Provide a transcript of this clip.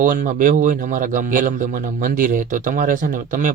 પવનમાં બેહવું હોય ને અમારા ગામ ગેલંબેમાના મંદિરે, તો તમારે છે ને તમે.